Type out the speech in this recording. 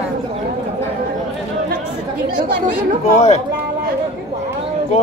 Cô ơi. Cô.